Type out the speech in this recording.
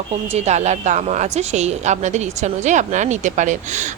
রকম যে ডালার দাম আছে সেই আপনাদের ইচ্ছা অনুযায়ী আপনারা নিতে পারেন।